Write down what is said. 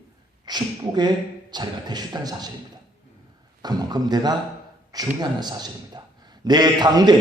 축복의 자리가 될 수 있다는 사실입니다. 그만큼 내가 중요한 사실입니다. 내 당대.